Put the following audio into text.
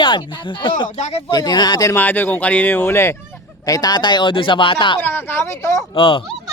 Yan. Oh, jacket boy. Titingnan natin mga idol kung kanino yung huli. Kay tatay o doon sa bata. Ako nakakawit oh. Oh.